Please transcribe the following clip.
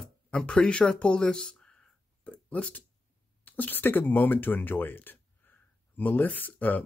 I'm pretty sure I've pulled this, but let's just take a moment to enjoy it.